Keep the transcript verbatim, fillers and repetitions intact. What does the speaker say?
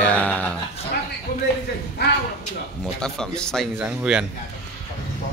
À, một tác phẩm xanh dáng huyền.